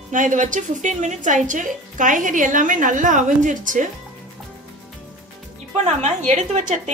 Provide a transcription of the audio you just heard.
நான் இதை வச்சு 15 மினிட்ஸ் ஆயிடுச்சு. காய்கறி எல்லாமே நல்லா அவிஞ்சிருச்சு. இப்போ நாம எடுத்து வச்ச